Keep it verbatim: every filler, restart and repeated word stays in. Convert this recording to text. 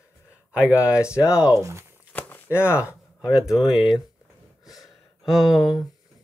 Hi guys, yeah, yeah, how you doing? Oh.